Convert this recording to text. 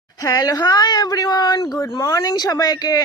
Hello hi everyone, good morning সবাইকে।